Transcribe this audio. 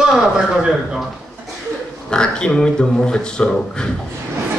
Ona taka wielka? Taki mój domowy czołg.